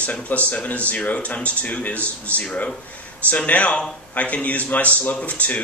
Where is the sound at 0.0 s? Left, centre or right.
Left.